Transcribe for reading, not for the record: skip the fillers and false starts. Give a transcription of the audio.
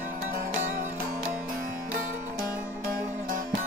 (no speech)